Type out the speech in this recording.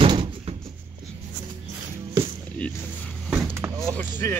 Oh shit.